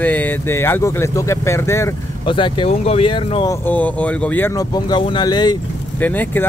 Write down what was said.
De algo que les toque perder, o sea, que un gobierno o el gobierno ponga una ley, tenés que dar.